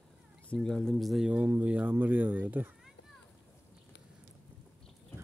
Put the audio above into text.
Bizim geldiğimizde yoğun bir yağmur yağıyordu.